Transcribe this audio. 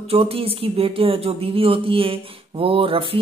चौथी इसकी बेटे जो बीवी होती है वो रफ़ी।